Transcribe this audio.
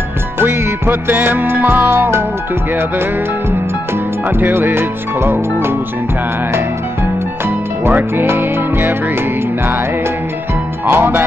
We put them all together until it's closing time, working every night on that.